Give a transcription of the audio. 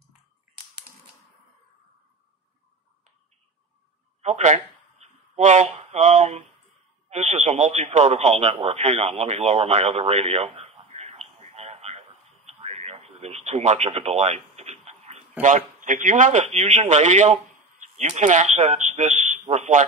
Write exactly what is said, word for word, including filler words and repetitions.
Okay. Well, um, this is a multi-protocol network. Hang on, let me lower my other radio. There's too much of a delay. But if you have a Fusion radio, you can access this reflector.